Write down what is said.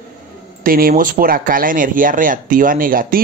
Tenemos por acá la energía reactiva negativa.